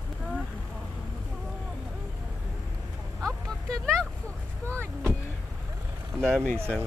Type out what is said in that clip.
Apa, te meg fogsz fagyni? Nem hiszem.